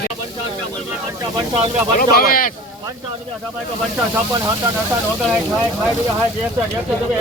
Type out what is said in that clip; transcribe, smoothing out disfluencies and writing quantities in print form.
55 રૂપિયા, 55 રૂપિયા, 55 રૂપિયા, 55, 56, 57, 58, 59, 60, 60 રૂપિયા, 60, 61, 61 રૂપિયા.